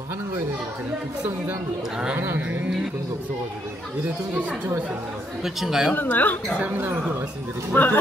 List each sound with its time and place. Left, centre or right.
2.1 s speech: right
4.0 s speech: centre
5.4 s speech: centre
5.9 s speech: left
7.7 s speech: left